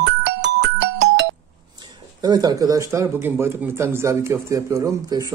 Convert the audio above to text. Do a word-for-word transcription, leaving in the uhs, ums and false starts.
Evet arkadaşlar, bugün bayat ekmekten güzel bir köfte yapıyorum ve şu